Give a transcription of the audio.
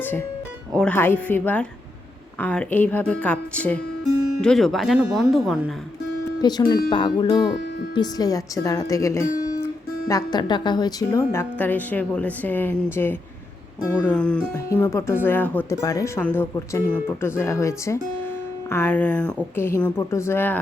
ওর high fever, আর এইভাবে কাঁপছে। JoJo বাজানো বন্ধ কর না। পেছনের পাগুলো পিছলে যাচ্ছে দাঁড়াতে গেলে। ডাক্তার ডাকা হয়েছিল, ডাক্তার এসে বলেছেন যে ওর হিমোপ্রোটোজোয়া হতে পারে, সন্দেহ করছেন হিমোপ্রোটোজোয়া হয়েছে। আর ওকে হিমোপ্রোটোজোয়া।